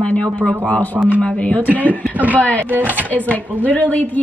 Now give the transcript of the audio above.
My nail broke while I was filming my video today. But this is like literally the